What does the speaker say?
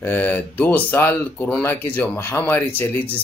2 साल कोरोना की जो महामारी चली, जिस